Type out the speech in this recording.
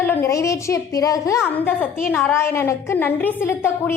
நிறைவேற்றிய பிறகு அந்த சத்தியநாராயணனுக்கு நன்றி செலுத்தக்கூடிய.